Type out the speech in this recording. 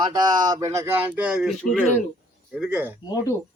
టమాటా బెండకాయ అంటే అది తీసుకుంటలేరు. ఎందుకే? మోటు.